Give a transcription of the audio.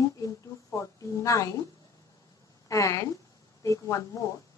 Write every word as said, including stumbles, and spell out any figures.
Into forty-nine and take one more.